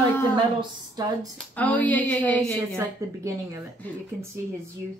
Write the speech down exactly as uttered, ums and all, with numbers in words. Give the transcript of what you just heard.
Like the metal studs. on his Oh, yeah, yeah, yeah, face. It's yeah, yeah. like the beginning of it, but you can see his youth.